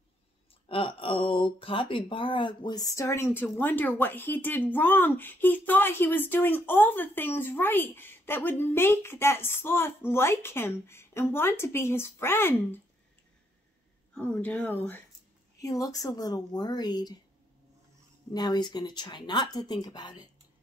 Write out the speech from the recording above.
Uh-oh, Capybara was starting to wonder what he did wrong. He thought he was doing all the things right that would make that sloth like him and want to be his friend. Oh no, he looks a little worried. Now he's going to try not to think about it.